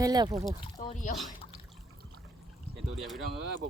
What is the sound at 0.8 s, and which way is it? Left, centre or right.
Speech, left.